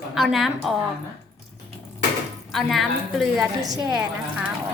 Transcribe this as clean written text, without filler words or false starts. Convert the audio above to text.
เอาน้ำออก เอาน้ำเกลือที่แช่นะคะออก